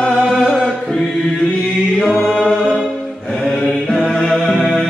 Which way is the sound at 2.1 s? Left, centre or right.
Centre.